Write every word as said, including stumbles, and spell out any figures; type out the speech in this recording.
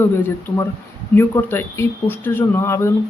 হবে যে তোমার নিয়োগকর্তা এই পোস্টের জন্য আবেদন।